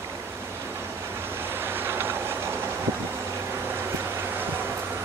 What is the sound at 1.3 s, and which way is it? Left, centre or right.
Train, right.